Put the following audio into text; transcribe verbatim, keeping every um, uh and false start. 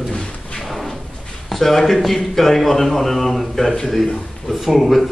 So I could keep going on and on and on and go to the, the full width.